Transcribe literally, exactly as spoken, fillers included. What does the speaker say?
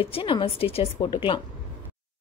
வச்சு நம்ம ஸ்டிச்சஸ் போட்டுக்கலாம்.